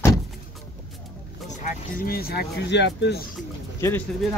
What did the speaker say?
8800 deyapmiz. Kelishtirib beramiz.